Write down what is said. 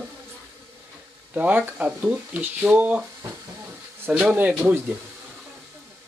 Так, а тут еще соленые грузди.